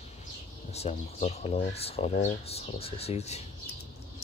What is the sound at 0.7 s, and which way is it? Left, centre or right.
Speech, centre.